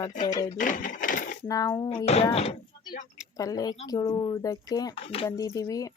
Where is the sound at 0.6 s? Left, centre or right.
Left.